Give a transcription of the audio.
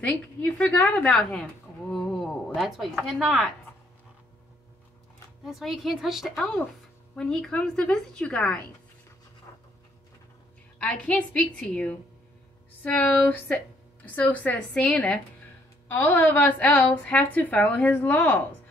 Think you forgot about him. Oh, that's why you cannot. That's why you can't touch the elf when he comes to visit you guys. I can't speak to you. So says Santa. All of us elves have to follow his laws.